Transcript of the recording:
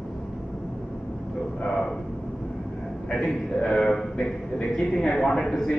So I think the key thing I wanted to say